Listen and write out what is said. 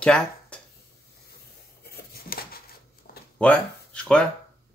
4. Ouais, je crois.